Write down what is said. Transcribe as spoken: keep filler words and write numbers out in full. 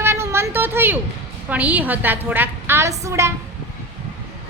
કરવાનું મન તો થયું, પણ એ હતા થોડાક આળસુડા.